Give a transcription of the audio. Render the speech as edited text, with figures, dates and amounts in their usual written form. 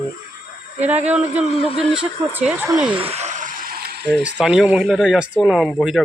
এর আগে অনেকজন লোকজন নিষেধ করছে, শোনেনি। এই স্থানীয় মহিলারাই আসতো না বহিরা?